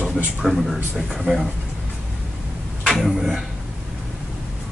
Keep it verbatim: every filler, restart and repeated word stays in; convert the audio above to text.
On this perimeter as they come out. Now I'm gonna